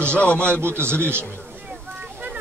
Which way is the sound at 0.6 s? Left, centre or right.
Right.